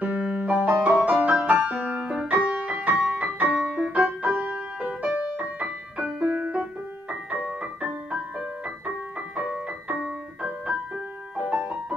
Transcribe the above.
(no speech)